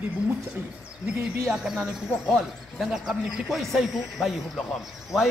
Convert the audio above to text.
Bu mucc ayib. Liggéey bi yaakaar naa ne ku ko xool da nga xam ne ki koy saytu bàyyi hub loxoom waaye.